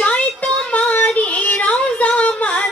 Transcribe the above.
তোমারি রওজা।